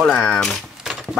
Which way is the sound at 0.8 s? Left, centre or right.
Centre.